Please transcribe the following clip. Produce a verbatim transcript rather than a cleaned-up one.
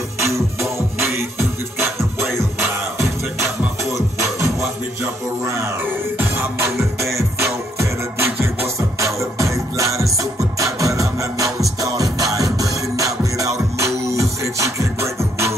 If you want me, you just got to wait around. Check out my footwork, watch me jump around. I'm on the dance floor, tell the D J what's up, though. The bass line is super tight, but I'm not known to start a fight. Breaking out with all the moves, and you can't break the rules.